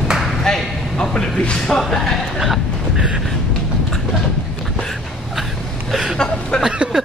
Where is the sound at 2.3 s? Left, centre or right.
Centre.